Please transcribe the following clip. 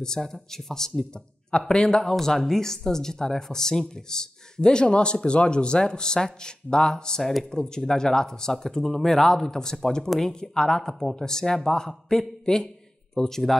Etc., te facilita. Aprenda a usar listas de tarefas simples. Veja o nosso episódio 07 da série Produtividade Arata. Sabe que é tudo numerado, então você pode ir para o link arata.se/pp Produtividade.